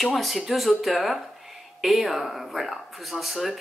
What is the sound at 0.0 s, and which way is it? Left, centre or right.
Speech, centre.